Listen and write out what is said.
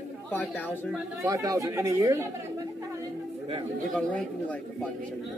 5,000. 5,000 in a year? Yeah. If I run through like a 5%